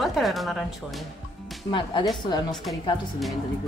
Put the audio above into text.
Volta erano arancioni. Ma adesso hanno scaricato, sono diventati.